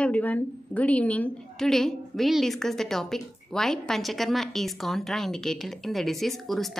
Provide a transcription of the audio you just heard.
Everyone, good evening. Today we'll discuss the topic why Panchakarma is contraindicated in the disease Urusthana.